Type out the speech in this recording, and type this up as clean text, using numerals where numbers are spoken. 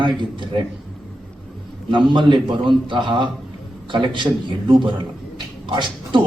ಚೆನ್ನಾಗಿದ್ದರೆ ನಮ್ಮಲ್ಲಿ ಬರುವಂತಹ ಕಲೆಕ್ಷನ್ ಎಲ್ಲೂ ಬರಲ್ಲ ಅಷ್ಟು.